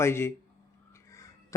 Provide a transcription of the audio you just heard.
पाहिजे.